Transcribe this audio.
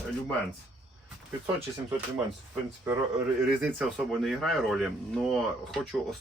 Люменс. 500 чи 700 люменс, в принципі, різниця особо не грає ролі, але хочу.